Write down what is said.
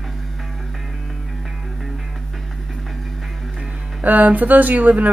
For those of you living